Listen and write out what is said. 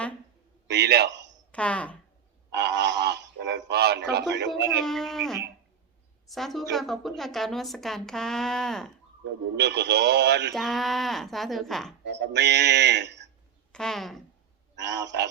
ปีแล้ว ค่ะ เจริญพร ขอบคุณปู่ค่ะ สาธุค่ะ ขอบคุณค่ะ กราบนมัสการค่ะ เรื่องบุญเรื่องกุศล จ้า สาธุค่ะ บารมี ค่ะ อ้าว สา